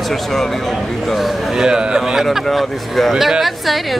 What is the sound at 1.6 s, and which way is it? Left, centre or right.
Speech, centre.